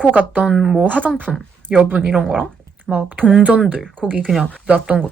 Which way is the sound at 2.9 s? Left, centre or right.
Right.